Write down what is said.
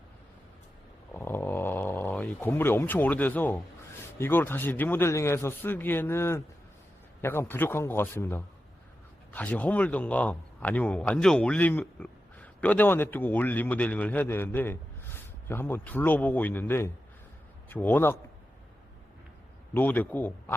이 건물이 엄청 오래돼서 이거를 다시 리모델링해서 쓰기에는 약간 부족한 것 같습니다. 다시 허물던가 아니면 완전 뼈대만 냅두고 올 리모델링을 해야 되는데, 지금 한번 둘러보고 있는데 지금 워낙 노후됐고.